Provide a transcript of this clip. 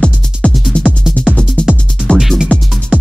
(no speech)